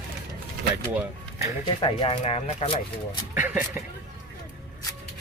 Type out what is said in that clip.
ไหลบัว ไม่ใช่ใส่ยางน้ำนะคะไหลบัว